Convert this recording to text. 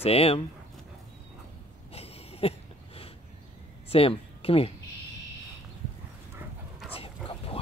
Sam. Sam, come here. Sam, good boy.